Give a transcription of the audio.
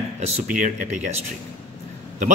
a superior epigastric. The